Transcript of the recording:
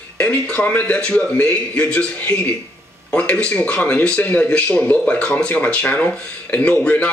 Any comment that you have made, you're just hating on every single comment. You're saying that you're showing love by commenting on my channel, and no, we're not.